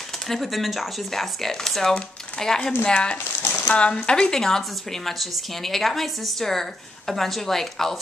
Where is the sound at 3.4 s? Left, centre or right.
Left.